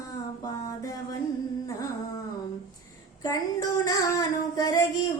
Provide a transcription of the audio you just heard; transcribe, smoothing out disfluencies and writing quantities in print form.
ಪಾದವನ್ನ ಕಂಡು ನಾನು ಕರಗಿ.